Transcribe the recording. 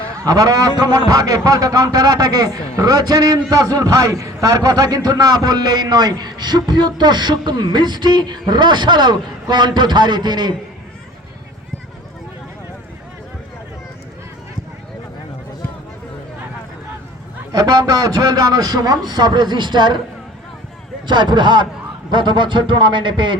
আবারও আক্রমণ ভাগে পাল্টা কাউন্টার অ্যাটাকে রয়েছেন ইমতাজুল ভাই, তার কথা কিন্তু না বললেই নয়। সুপ্রিয় দর্শক, মিষ্টি রসালো কণ্ঠধারী তিনি। এবং জুয়েল রানা সুমন, সাব রেজিস্ট্রার জয়পুরহাট, গত বছর টুর্নামেন্টে পেয়ে।